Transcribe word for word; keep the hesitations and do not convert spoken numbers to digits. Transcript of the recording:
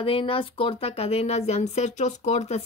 Cadenas, corta cadenas de ancestros, corta.